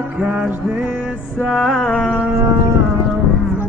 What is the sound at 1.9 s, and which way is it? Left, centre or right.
Music, centre.